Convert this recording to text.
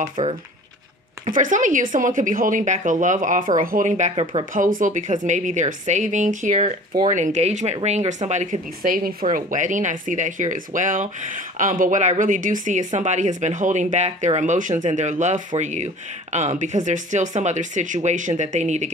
Offer. For some of you, someone could be holding back a love offer or holding back a proposal because maybe they're saving here for an engagement ring, or somebody could be saving for a wedding. I see that here as well. But what I really do see is somebody has been holding back their emotions and their love for you because there's still some other situation that they need to get.